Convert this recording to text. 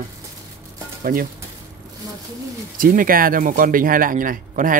Bao nhiêu? 90k cho một con bình hai lạng như này. Con hai.